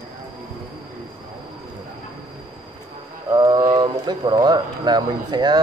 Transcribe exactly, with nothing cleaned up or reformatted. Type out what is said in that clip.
Ờ, mục đích của nó là mình sẽ.